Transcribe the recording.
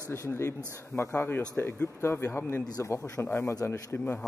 Geistlichen Lebens Makarios der Ägypter. Wir haben in dieser Woche schon einmal seine Stimme